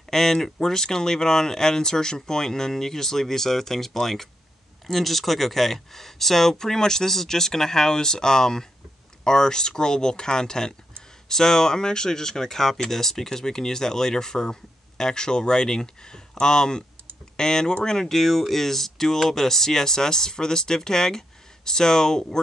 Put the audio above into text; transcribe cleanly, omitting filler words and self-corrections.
And we're just going to leave it on at insertion point, and then you can just leave these other things blank. And then just click OK. So pretty much this is just going to house our scrollable content. So I'm actually just going to copy this because we can use that later for actual writing. And what we're going to do is do a little bit of CSS for this div tag. So we're